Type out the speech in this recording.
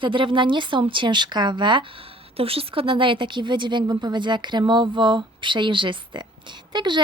Te drewna nie są ciężkawe. To wszystko nadaje taki wydźwięk, bym powiedziała, kremowo-przejrzysty. Także